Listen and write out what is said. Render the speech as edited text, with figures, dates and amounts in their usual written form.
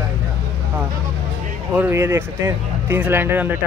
हाँ, और ये देख सकते हैं 3 सिलेंडर अंदर।